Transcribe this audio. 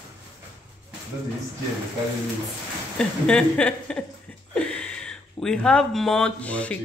No be this chair dey carry me. We have more chicken.